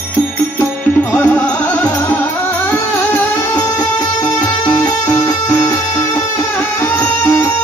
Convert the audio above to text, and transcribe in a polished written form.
(no speech)